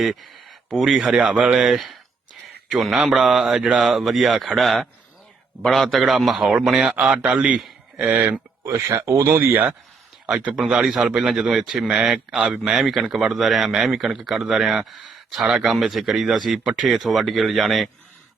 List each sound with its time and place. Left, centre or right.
0.0 s speech: centre
1.3 s a man's voice: centre
1.7 s speech: centre
3.8 s a man's voice: centre; by 8.2 s right
8.6 s speech: right
9.4 s speech: right
10.2 s a man's voice: right; by 17.8 s centre